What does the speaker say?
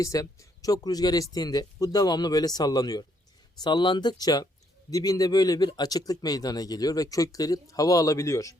İse çok rüzgar estiğinde bu devamlı böyle sallanıyor. Sallandıkça dibinde böyle bir açıklık meydana geliyor ve kökleri hava alabiliyor.